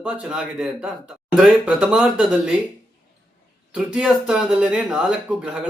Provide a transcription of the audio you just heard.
ಚೆನ್ನಾಗಿದೆ ಅಂತ ಅರ್ಥ. ಅಂದ್ರೆ ಪ್ರಥಮಾರ್ಧದಲ್ಲಿ ತೃತೀಯ ಸ್ಥಾನದಲ್ಲೇನೆ 4 ಗ್ರಹಗಳ.